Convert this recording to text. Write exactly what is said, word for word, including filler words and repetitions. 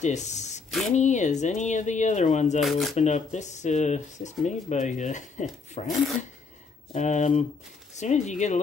As skinny as any of the other ones I've opened up. This, uh, is this made by uh, France? Um, as soon as you get a little